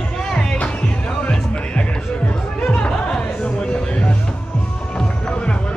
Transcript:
That's funny. I got a sugar.